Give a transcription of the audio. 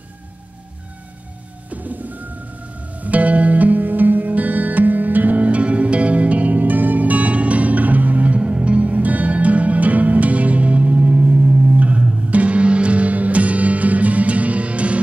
(no speech)